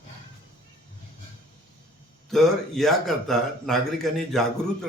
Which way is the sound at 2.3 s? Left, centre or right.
Centre.